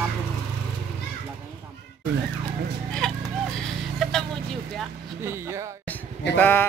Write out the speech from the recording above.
Ketemu juga. Iya. Kita.